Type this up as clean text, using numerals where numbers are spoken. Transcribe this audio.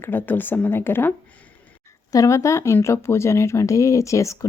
ఇక్కడ తులసమ్మ దగ్గర. తర్వాత ఇంట్లో పూజ అనేటువంటివి చేసుకున్నాను.